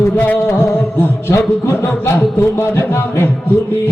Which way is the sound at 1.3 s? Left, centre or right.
Left.